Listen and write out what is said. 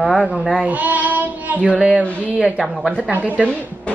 Đó, còn đây dưa leo với chồng Ngọc Anh thích ăn cái trứng.